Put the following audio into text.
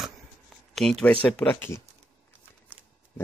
quente vai sair por aqui.